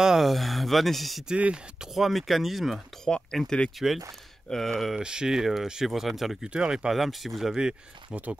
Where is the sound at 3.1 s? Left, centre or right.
Centre.